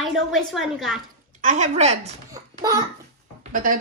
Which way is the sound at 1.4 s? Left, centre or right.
Right.